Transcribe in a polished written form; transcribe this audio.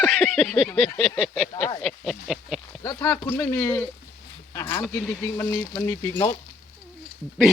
ได้ แล้วถ้าคุณไม่มีอาหารกินจริงๆ มันมีปีกนก